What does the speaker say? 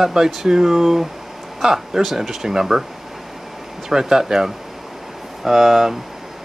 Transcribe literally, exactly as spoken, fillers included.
By two. Ah, there's an interesting number. Let's write that down. Um,